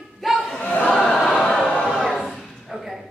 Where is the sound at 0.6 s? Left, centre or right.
Left.